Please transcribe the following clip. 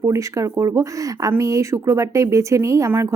পরিষ্কার করব। আমি এই শুক্রবারটাই বেছে নিই আমার।